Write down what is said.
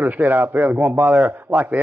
Estate out there and going by there like the